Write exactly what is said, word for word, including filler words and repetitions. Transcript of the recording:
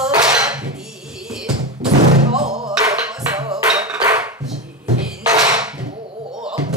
서서 진고.